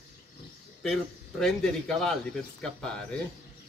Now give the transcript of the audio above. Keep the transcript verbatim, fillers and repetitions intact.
Per prendere i cavalli, per scappare.